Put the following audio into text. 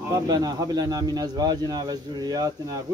Rabbena hab lena min ezvacina ve zürriyatina.